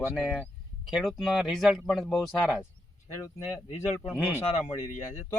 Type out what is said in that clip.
અને ખેડૂતના રિઝલ્ટ પણ બહુ સારા છે. ખેડૂતને રિઝલ્ટ પણ બહુ સારા મળી રહ્યા છે. તો.